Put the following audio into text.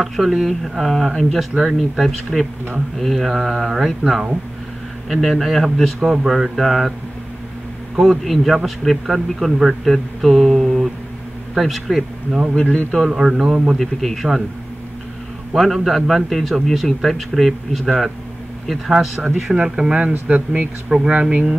Actually, I'm just learning TypeScript, no, right now, and then I have discovered that code in JavaScript can be converted to TypeScript, no, with little or no modification. One of the advantages of using TypeScript is that it has additional commands that makes programming